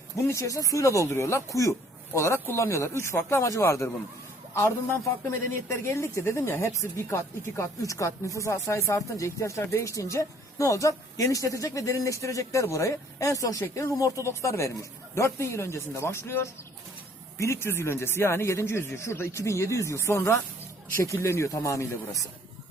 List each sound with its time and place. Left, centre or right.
0.3 s a woman's voice: left
7.8 s a woman's voice: left